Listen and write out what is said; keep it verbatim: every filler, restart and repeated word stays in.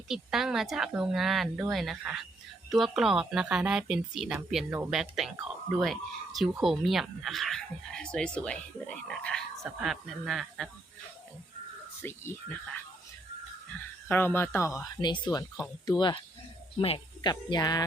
ติดตั้งมาจากโรงงานด้วยนะคะ ตัวกรอบนะคะได้เป็นสีดำ piano black แต่งขอบด้วยคิ้วโครเมียมนะคะนี่ค่ะสวยๆเลยนะคะ สภาพด้านหน้านะคะ สีนะคะ เรามาต่อในส่วนของตัว แม็กกับยาง